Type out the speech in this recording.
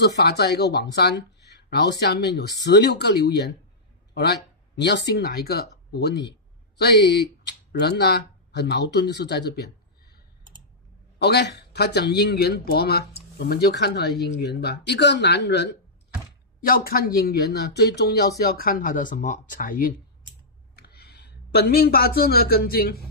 是发在一个网上，然后下面有16个留言，Alright，你要信哪一个？我问你。所以人呢很矛盾，就是在这边。OK，他讲姻缘薄吗？我们就看他的姻缘吧。一个男人要看姻缘呢，最重要是要看他的什么财运。本命八字呢，庚金。